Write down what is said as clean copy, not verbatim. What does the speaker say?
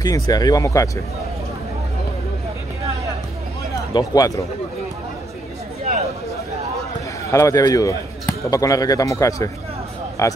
15, arriba Mocache. 2-4. A la batalla Velludo. Topa con la raqueta Mocache.